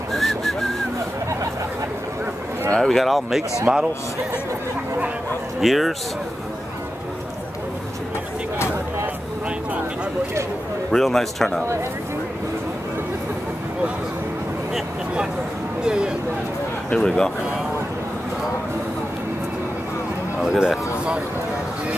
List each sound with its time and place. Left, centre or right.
0.1 s whistling: centre
2.7 s speech: centre
3.7 s a man's voice: right
5.6 s speech: centre
10.9 s speech: centre
15.8 s speech: centre
16.9 s speech: centre
20.4 s speech: centre